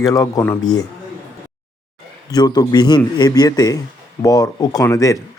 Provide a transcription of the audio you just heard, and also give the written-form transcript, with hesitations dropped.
গেল গণবিয়ে। যৌতুকবিহীন এ বিয়েতে বর ও কনেদের।